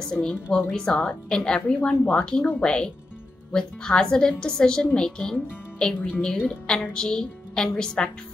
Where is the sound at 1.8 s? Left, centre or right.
Left.